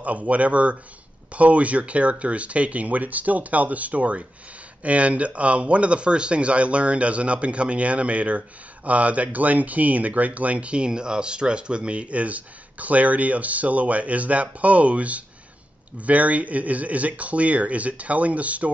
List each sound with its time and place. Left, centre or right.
0.0 s speech: right